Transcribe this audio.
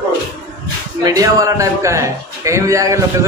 Media वाला type का है, कहीं भी जाके लोकेशन।